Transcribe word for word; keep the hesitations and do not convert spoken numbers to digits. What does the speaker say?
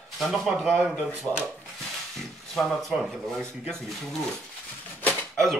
Dann nochmal drei und dann zwei, zweimal zwei. Und ich habe noch gar nichts gegessen, geht schon los. Also.